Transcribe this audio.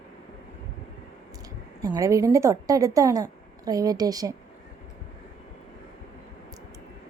ഞങ്ങളുടെ വീടിന്റെ തൊട്ടടുത്താണ് റെയിൽവേ സ്റ്റേഷൻ.